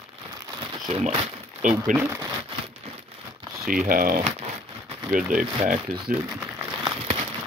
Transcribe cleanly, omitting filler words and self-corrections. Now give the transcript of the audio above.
So I'm gonna open it, see how good they packaged it.